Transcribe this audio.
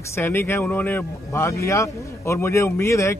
सैनिक हैं उन्होंने भाग लिया और मुझे उम्मीद है।